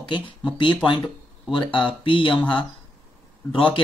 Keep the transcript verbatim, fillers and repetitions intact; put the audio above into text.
Okay, मग P पॉईंटवर P M हा ड्रॉ केला.